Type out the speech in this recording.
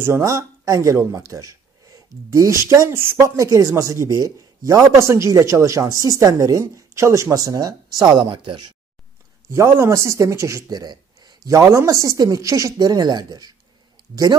Korozyona engel olmaktır. Değişken supap mekanizması gibi yağ basıncı ile çalışan sistemlerin çalışmasını sağlamaktır. Yağlama sistemi çeşitleri. Yağlama sistemi çeşitleri nelerdir? Genel